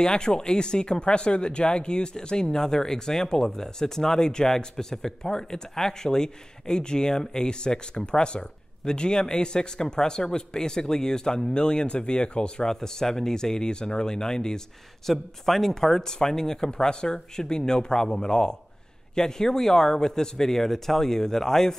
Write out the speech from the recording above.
The actual AC compressor that Jag used is another example of this. It's not a Jag specific part, it's actually a GM A6 compressor. The GM A6 compressor was basically used on millions of vehicles throughout the 70s, 80s, and early 90s, so finding parts, finding a compressor should be no problem at all. Yet here we are with this video to tell you that I've